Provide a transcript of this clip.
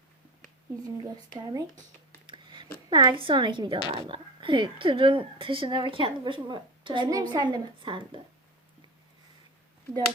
Yüzünü göstermek. Belki sonraki videolarda. Çocuğun taşına ve kendi başıma Ben de mi sen de mi? Sen de. 4.